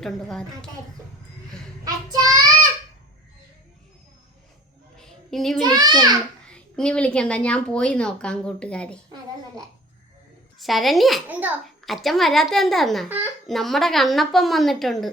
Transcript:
വാതിൽ. അതായിരിക്കും. അച്ഛാ. ഇനി വിളിക്കണ്ട, ഇനി വിളിക്കണ്ട, ഞാൻ പോയി നോക്കാം കൂട്ടുകാരെ. അതന്നല്ല. ശരണ്യ, എന്തോ? അച്ഛൻ വരാത്ത എന്താന്നാ? നമ്മുടെ കണ്ണപ്പം വന്നിട്ടുണ്ട്.